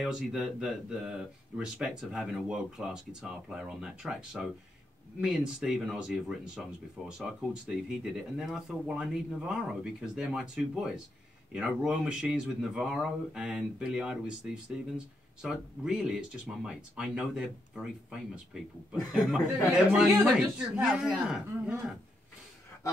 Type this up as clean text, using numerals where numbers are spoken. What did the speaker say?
Ozzy the respect of having a world-class guitar player on that track. So me and Steve and Ozzy have written songs before, so I called Steve, he did it, and then I thought, well, I need Navarro because they're my two boys. You know, Royal Machines with Navarro and Billy Idol with Steve Stevens. So really, it's just my mates. I know they're very famous people, but they're my mates. They're just your pals, yeah. Yeah.